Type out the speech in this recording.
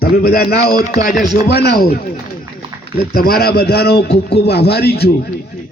તમે બધા ના હોત તો આજે શોભા ના હોત. એટલે તમારા બધાનો ખૂબ ખૂબ આભારી છું.